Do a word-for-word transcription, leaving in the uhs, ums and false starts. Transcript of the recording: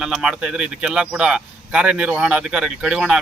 ಮಾಡ್ತಾ ಇದ್ರೆ ಇದಕ್ಕೆಲ್ಲ ಕೂಡ ಕಾರ್ಯನಿರ್ವಹಣಾಧಿಕಾರಿಗಳು ಕಡಿವಾಣ.